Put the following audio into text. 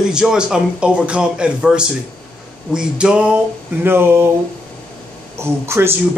Joe has overcome adversity. We don't know who Chris Eubank.